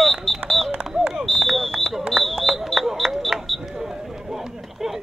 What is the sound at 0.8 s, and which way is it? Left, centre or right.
Smoke detector, right.